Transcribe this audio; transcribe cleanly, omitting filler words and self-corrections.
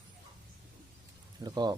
แล้วก็